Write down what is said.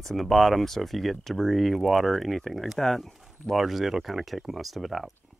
In the bottom, so if you get debris, water, anything like that, largely it'll kind of kick most of it out.